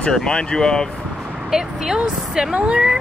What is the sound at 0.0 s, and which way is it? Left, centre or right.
Speech, centre.